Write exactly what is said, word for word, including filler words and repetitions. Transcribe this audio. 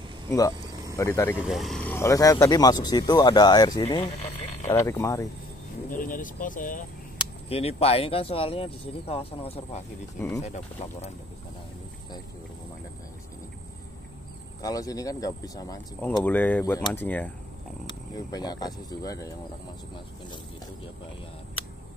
Enggak, enggak ditarik aja. Soalnya saya tadi masuk situ ada air sini, saya lari kemari. Nyari-nyari spot saya. Gini Pak, ini kan soalnya di sini kawasan konservasi di sini. Mm-hmm. Saya dapat laporan dari sana, ini saya suruh komandan saya di sini. Kalau sini kan nggak bisa mancing. Oh, nggak boleh buat Iya. mancing ya? Ini banyak kasus juga ada yang orang masuk-masukin dari situ dia bayar.